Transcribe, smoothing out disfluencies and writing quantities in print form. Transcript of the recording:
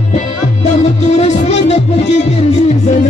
دا خو توره شپه ده پکې ګرځي.